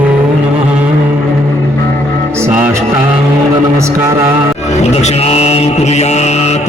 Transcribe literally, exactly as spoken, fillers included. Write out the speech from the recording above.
नमः. साष्टांग नमस्कारा. प्रदक्षिणां कुर्यात्.